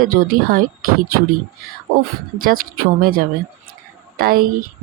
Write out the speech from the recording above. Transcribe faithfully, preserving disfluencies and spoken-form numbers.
যদি হয় খিচুড়ি, উফ, জাস্ট জমে যাবে। তাই।